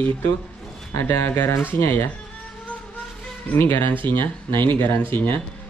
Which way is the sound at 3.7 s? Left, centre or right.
Left.